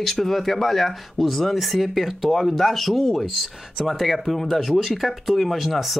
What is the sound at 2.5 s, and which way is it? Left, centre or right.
Speech, centre.